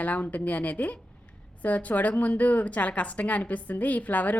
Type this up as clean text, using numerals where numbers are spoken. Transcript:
ఎలా ఉంటుంది అనేది. సో చూడకముందు చాలా కష్టంగా అనిపిస్తుంది. ఈ ఫ్లవర్.